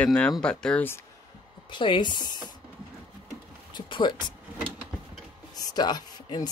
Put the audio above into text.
In them, but there's a place to put stuff.